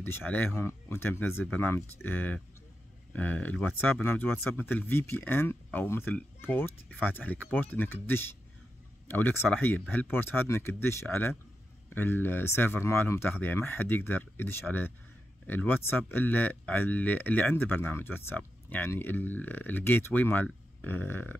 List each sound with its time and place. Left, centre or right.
0.0 s speech: left
11.9 s speech: left